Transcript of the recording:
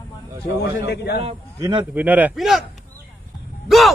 Slow motion देख जा। Winner winner है। Winner. Go.